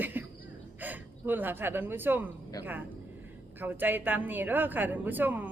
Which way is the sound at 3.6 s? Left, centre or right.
Centre.